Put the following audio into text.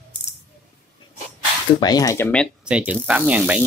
Cước 7 200m, xe chuẩn 8.000 7.